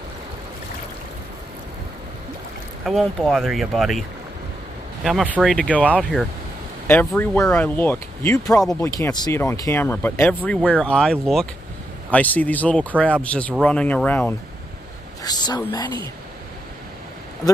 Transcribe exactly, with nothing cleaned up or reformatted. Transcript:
I won't bother you, buddy. I'm afraid to go out here. Everywhere I look, you probably can't see it on camera, but everywhere I look, I see these little crabs just running around. There's so many.